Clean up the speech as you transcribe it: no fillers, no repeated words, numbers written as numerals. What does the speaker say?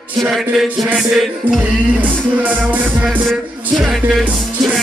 Trending, trending. We do that one trending, trending, trending.